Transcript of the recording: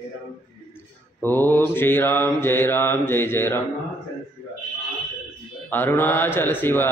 Om Sriram Jai Ram Jai Jai Ram. Arunachal Shiva.